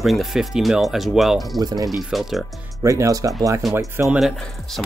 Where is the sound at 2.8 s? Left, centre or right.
Right.